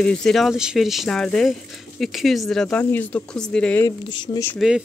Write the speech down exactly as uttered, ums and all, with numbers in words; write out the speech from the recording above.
Ve üzeri alışverişlerde iki yüz liradan yüz dokuz liraya düşmüş ve